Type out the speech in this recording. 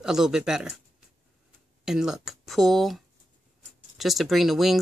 A little bit better. And look, pull just to bring the wings.